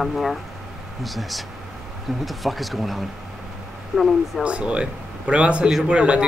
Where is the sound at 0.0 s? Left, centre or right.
Centre.